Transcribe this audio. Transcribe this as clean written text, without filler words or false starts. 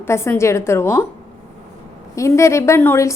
பிசைஞ்சு எடுத்துருவோம். இந்த ரிப்பன் நூடுல்ஸ்.